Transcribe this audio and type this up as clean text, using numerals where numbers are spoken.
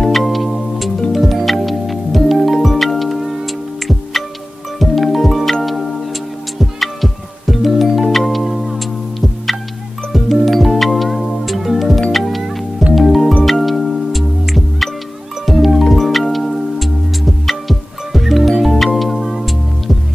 (no speech)